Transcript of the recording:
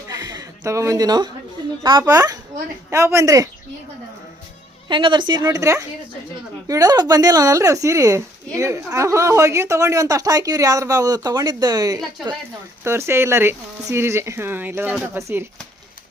ತಗೊಂಬಂದಿ ನಾವು. ಆಪ, ಯಾವ ಬಂದ್ರಿ? ಹೆಂಗದ್ರ ಸೀರೆ ನೋಡಿದ್ರೆ? ವಿಡಿಯೋದೊಳಗೆ ಬಂದಿಲ್ಲ ಅಲ್ರಿ ಅವು ಸೀರೆ. ಹಾಂ, ಹೋಗಿ ತೊಗೊಂಡಿವಿ ಅಂತ ಅಷ್ಟು ಹಾಕಿವ್ರಿ. ಆದ್ರ ಬಾವು ತೊಗೊಂಡಿದ್ದು ತೋರ್ಸೇ ಇಲ್ಲ ರೀ ಸೀರೆ ರೀ. ಹಾಂ, ಇಲ್ಲ ನೋಡ್ರಿಪ್ಪ ಸೀರೆ.